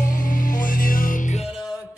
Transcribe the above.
When you're gonna.